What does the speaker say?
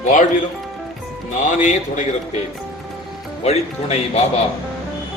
வாழ்விலும் நானே துணையிருப்பேன். வழித்துணை பாபா.